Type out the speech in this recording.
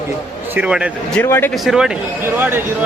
शिरवाड्या, जिरवाडे का शिरवाडे?